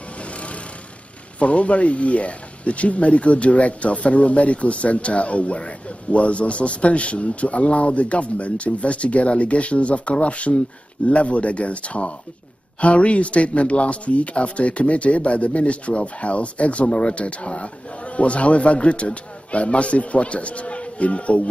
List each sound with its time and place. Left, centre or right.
0.2 s vehicle: left
1.4 s speech: left